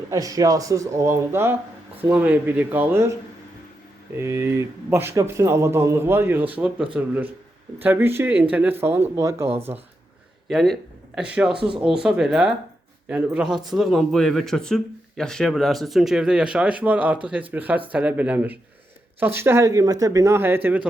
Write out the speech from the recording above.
Əşyasız olanda kuxna mebeli qalır. Başqa bütün avadanlıqlar yığışılıb götürülür. Təbii ki, internet falan bunlar qalacaq. Yəni əşyasız olsa belə, yəni rahatçılıqla bu evə köçüb yaşaya bilərsiniz. Çünki evdə yaşayış var, artıq heç bir xərc tələb eləmir. Satışda hər qiymətə bina, həyət evi.